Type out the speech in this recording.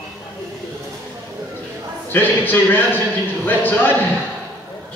So as you can see, round turns into the left side.